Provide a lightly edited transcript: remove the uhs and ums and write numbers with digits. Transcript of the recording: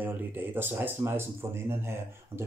Realität. Das weiß man meistens von innen her. Und